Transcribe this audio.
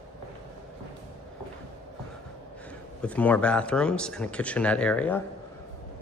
With more bathrooms and a kitchenette area.